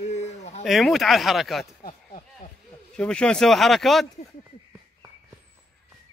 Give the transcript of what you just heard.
يموت على الحركات. شوف شلون سوى حركات.